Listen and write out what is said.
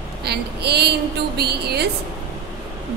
And A into B is